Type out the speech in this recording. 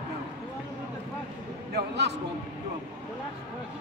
No, last one. Go on. The last question.